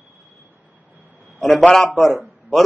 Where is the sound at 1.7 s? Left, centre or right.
Centre.